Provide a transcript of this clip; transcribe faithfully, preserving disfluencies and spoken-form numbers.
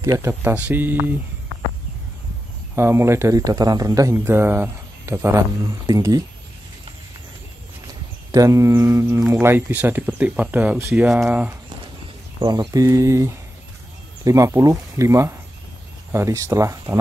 Adaptasi uh, mulai dari dataran rendah hingga dataran tinggi, dan mulai bisa dipetik pada usia kurang lebih lima puluh lima hari setelah tanam.